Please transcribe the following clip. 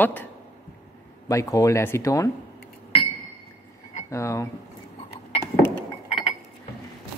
By cold acetone.